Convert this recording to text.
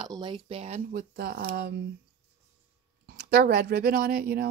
Leg band with the red ribbon on it, you know.